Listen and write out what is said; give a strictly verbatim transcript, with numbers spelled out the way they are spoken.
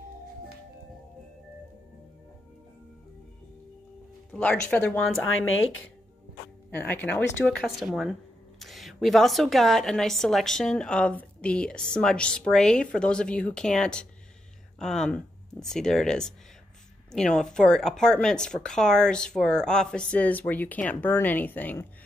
The large feather wands I make, and I can always do a custom one. We've also got a nice selection of the smudge spray for those of you who can't, um, let's see, there it is. You know, for apartments, for cars, for offices where you can't burn anything.